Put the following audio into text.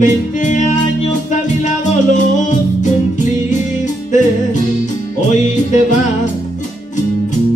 20 años a mi lado los cumpliste, hoy te vas.